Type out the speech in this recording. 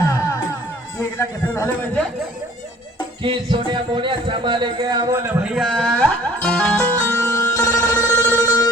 एकदा कसं झालं म्हणजे की सोन्या मोन्याचा मालिक बोल भैया.